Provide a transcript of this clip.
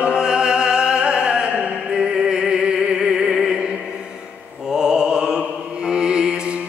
Ending, all peace.